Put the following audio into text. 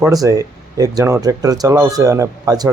પડશે. એક જણો ટ્રેક્ટર ચલાવશે અને પાછળ.